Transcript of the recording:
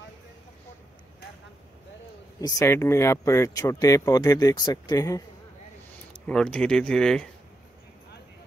इस साइड में आप छोटे पौधे देख सकते हैं और धीरे धीरे।